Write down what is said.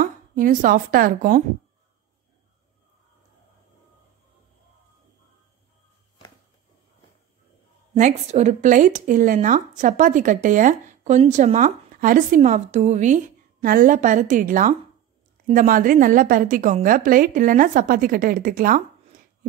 இன்னும் சாஃப்டாக இருக்கும். நெக்ஸ்ட் ஒரு பிளேட் இல்லைன்னா சப்பாத்தி கட்டையை கொஞ்சமாக அரிசி மாவு தூவி நல்லா பரத்திடலாம். இந்த மாதிரி நல்லா பரத்திக்கோங்க. பிளேட் இல்லைன்னா சப்பாத்தி கட்டை எடுத்துக்கலாம்.